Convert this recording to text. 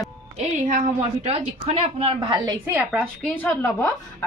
এই ৰিহাসমূহৰ ভিতৰত যিখনে আপোনাৰ ভাল লাগিছে, ইয়াৰ পৰা স্ক্ৰীনশ্বট ল'ব।